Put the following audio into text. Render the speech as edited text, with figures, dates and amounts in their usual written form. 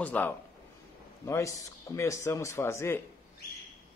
Vamos lá, ó. Nós começamos a fazer.